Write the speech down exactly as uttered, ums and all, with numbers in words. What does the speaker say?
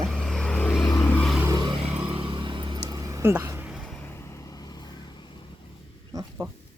இந்தா. ஆ, போ.